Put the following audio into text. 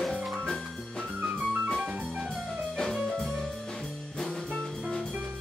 (no speech)